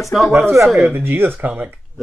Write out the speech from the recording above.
That's not what I was saying. Happened with the Jesus comic.